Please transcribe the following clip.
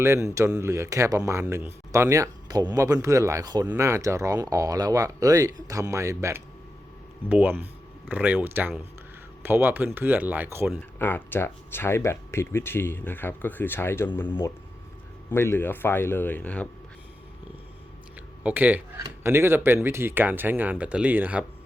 เล่นจนเหลือแค่ประมาณหนึ่ง ตอนเนี้ยผมว่าเพื่อนๆหลายคนน่าจะร้องอ๋อแล้วว่า เอ้ยทำไมแบต บวมเร็วจัง เพราะว่าเพื่อนๆหลายคนอาจจะใช้แบตผิดวิธีนะครับ ก็คือใช้จนมันหมด ไม่เหลือไฟเลยนะครับ โอเค อันนี้ก็จะเป็นวิธีการใช้งานแบตเตอรี่นะครับ